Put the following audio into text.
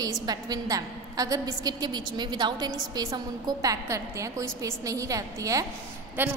Between them. अगर biscuit के बीच में without any space हम उनको पैक करते हैं, कोई स्पेस नहीं रहती है, then.